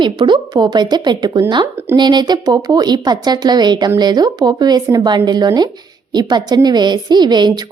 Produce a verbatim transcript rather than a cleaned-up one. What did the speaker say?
ఇప్పుడు పోపు అయితే పెట్టుకుందాం. నేనైతే పోపు ఈ పచ్చట్లో వేయటం లేదు, పోపు వేసిన బాండిల్లోనే ఈ పచ్చడిని వేసి వేయించు.